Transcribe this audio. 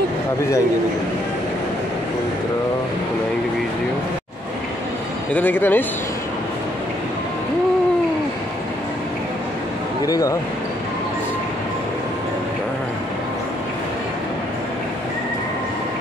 अभी जाएंगे, देखिए पूरी तरह बनाएंगे वीडियो। इधर देखिए तनिष, गिरेगा। हाँ।